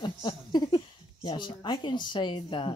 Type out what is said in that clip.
Yes, I can say that.